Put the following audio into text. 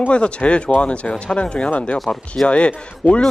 한국에서 제일 좋아하는 제가 차량 중에 하나인데요. 바로 기아의 All New.